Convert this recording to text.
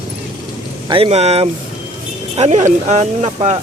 Hi, ma'am. Ano yan? Ano na pa?